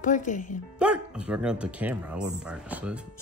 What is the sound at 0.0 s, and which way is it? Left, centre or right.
Speech, left.